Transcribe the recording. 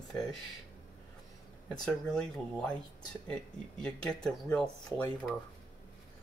Fish. It's a really light, you get the real flavor.